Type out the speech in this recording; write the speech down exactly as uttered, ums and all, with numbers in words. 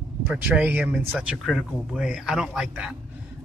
Portray him in such a critical way. I don't like that.